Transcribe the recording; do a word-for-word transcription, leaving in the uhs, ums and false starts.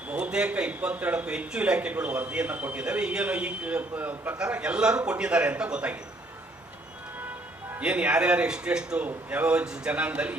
ಬಹುತೇಕ ಇಪ್ಪತ್ತೇಳಕ್ಕೂ ಹೆಚ್ಚು ಇಲಾಖೆಗಳು ವರದಿಯನ್ನು ಕೊಟ್ಟಿದ್ದಾವೆ. ಈಗೇನು ಈ ಕ- ಪ- ಪ್ರಕಾರ ಎಲ್ಲರೂ ಕೊಟ್ಟಿದ್ದಾರೆ ಅಂತ ಗೊತ್ತಾಗಿದೆ. ಏನು ಯಾರ್ಯಾರು ಎಷ್ಟೆಷ್ಟು ಯಾವ್ಯಾವ ಜ- ಜನಾಂಗದಲ್ಲಿ.